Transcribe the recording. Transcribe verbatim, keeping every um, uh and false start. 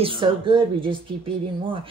It's so good, we just keep eating more.